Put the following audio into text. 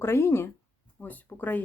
Україні, ось в Україні.